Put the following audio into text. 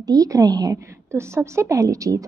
देख रहे हैं तो सबसे पहली चीज़।